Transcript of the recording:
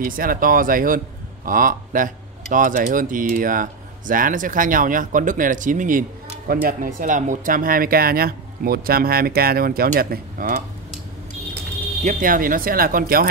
Thì sẽ là to dày hơn. Đó, đây, to dày hơn thì giá nó sẽ khác nhau nhá. Con Đức này là 90.000, con Nhật này sẽ là 120k nhá. 120k cho con kéo Nhật này. Đó. Tiếp theo thì nó sẽ là con kéo.